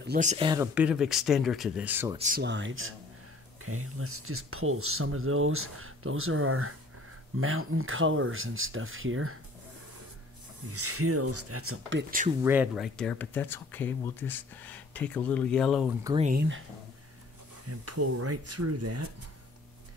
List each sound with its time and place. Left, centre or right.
0.0 s speech: right; by 2.1 s centre
2.1 s speech: right
10.7 s speech: right
12.3 s speech: centre
16.0 s speech: centre
16.3 s speech: right
17.6 s speech: right